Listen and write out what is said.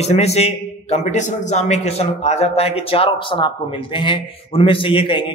इसमें से competition exam में क्वेश्चन आ जाता है कि चार ऑप्शन आपको मिलते हैं, उनमें से ये कहेंगे।